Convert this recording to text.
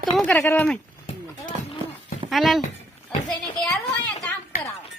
તું શું કરે કરવા માંડ? હાલ હાલ. અજયને કે હાલો અહીંયા કામ કરાવો.